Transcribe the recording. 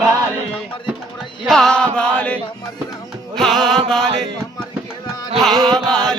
బామర్ది కొమరయ్య, బాలి. బామర్ది రాము, బాలి. బామర్ది కేదారి. బాలి.